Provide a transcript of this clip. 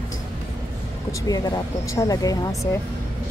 कुछ भी अगर आपको अच्छा लगे यहाँ से।